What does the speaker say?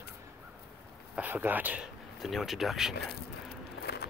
I forgot the new introduction.